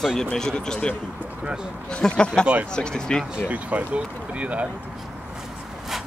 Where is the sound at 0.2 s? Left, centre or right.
Centre.